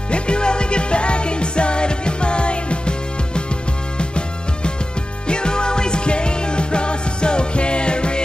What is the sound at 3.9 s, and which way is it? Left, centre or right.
Music, left.